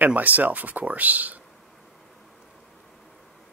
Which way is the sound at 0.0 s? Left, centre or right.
Right.